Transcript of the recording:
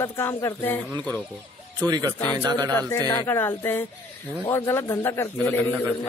गलत काम करते हैं उनको रोको। चोरी करते हैं, डाका डालते हैं और गलत धंधा करती है।